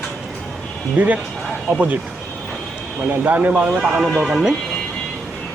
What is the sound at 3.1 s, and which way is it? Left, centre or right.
Speech, right.